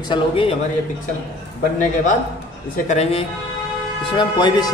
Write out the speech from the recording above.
Pixel होगी हमारी। ये पिक्सल बनने के बाद इसे करेंगे। इसमें हम कोई भी।